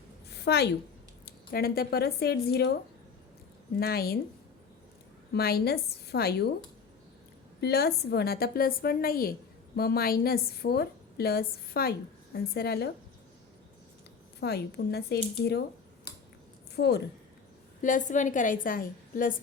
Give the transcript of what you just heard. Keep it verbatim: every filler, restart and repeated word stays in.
five. त्यानंतर परत set zero, nine minus five plus one. आता प्लस वन नाही आहे, मग minus four plus five, answer आलं फाईव्ह. पुन्हा set zero, four plus one करायचं आहे, प्लस.